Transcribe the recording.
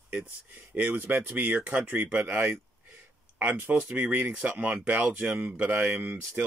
It was meant to be your country, but I'm supposed to be reading something on Belgium, but I'm still